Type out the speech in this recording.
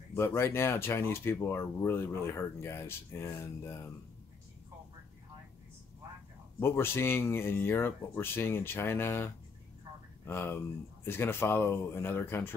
But right now, Chinese people are really, really hurting, guys. And what we're seeing in Europe, what we're seeing in China, is going to follow in other countries.